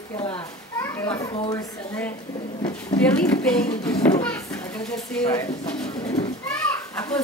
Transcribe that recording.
Pela força, né? Pelo empenho dos dois. Agradecer a